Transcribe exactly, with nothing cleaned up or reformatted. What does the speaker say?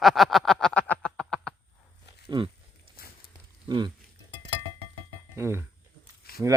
อืม อืม อืม